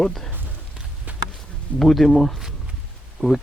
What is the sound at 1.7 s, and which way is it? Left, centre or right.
Speech, centre.